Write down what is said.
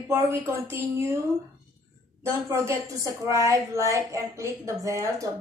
Before we continue, don't forget to subscribe, like, and click the bell to